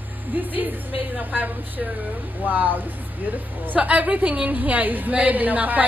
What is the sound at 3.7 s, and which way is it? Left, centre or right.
A woman's voice, right.